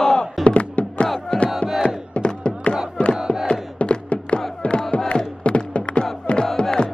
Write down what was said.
Bradford Army! Bradford Army! Bradford Army! Bradford Army!